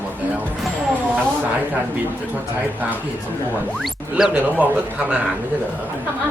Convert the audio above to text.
หมดแล้ว ทางสายการบินจะชดใช้ตามที่เห็นสมควร เริ่มจากน้องบอมก็ทำอาหารไม่ใช่เหรอ ทำอา